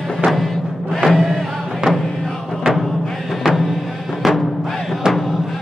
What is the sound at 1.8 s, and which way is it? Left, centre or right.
Music, right.